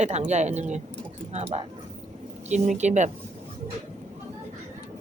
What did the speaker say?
ถังใหญ่อันนึงไง65 บาท กินแบบ